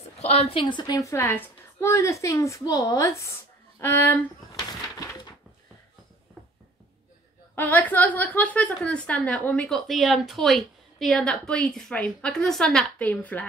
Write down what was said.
Things that have been flagged. One of the things was, I suppose I can understand that when we got the toy, that bead frame. I can understand that being flagged.